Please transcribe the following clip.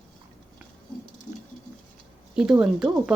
ಇದು ಒಂದು.